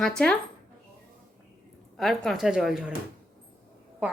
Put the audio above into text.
কাঁচা আর কাঁচা জল ঝরা।